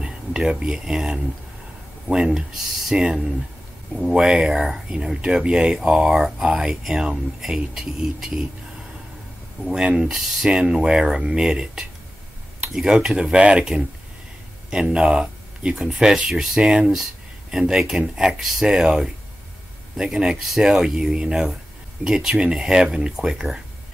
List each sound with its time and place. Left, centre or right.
0.0 s speech: centre
9.7 s speech: centre